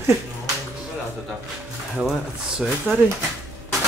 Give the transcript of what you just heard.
No, vypadá to tak. Hele, a co je tady?